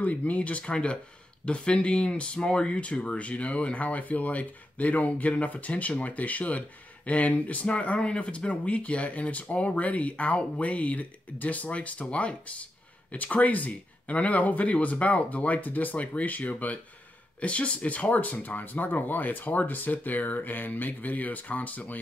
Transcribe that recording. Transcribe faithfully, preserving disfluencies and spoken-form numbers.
Me just kind of defending smaller YouTubers, you know, and how I feel like they don't get enough attention like they should. And it's not, I don't even know if it's been a week yet, and it's already outweighed dislikes to likes. It's crazy. And I know that whole video was about the like to dislike ratio, but it's just, it's hard sometimes. I'm not gonna lie. It's hard to sit there and make videos constantly.